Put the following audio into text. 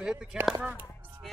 Hit the camera.